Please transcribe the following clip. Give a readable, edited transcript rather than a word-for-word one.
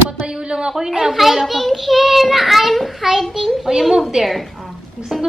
Patayo lang ako, I'm hinabol ako. Hiding here. I'm hiding Oh, you move there. Oh. Gustong